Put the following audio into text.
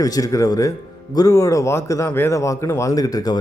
வச்சிருக்கிறவர், குருவோட வாக்கு தான் வேத வாக்குன்னு வாழ்ந்துகிட்டு இருக்கவர்.